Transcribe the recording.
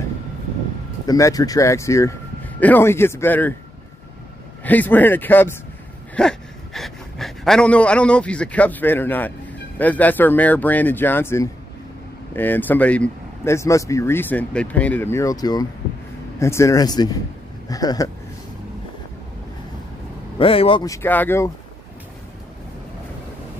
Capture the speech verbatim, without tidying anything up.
The Metra tracks here. It only gets better. He's wearing a Cubs. I don't know. I don't know if he's a Cubs fan or not. That's, that's our mayor, Brandon Johnson. And somebody, this must be recent. They painted a mural to him. That's interesting. Hey, welcome to Chicago.